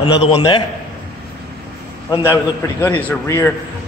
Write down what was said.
Another one there. And that would look pretty good. Here's a rear.